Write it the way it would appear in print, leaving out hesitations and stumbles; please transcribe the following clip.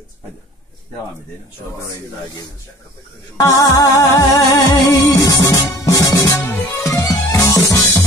Hadi devam edelim. Sonra buraya bir daha geliriz.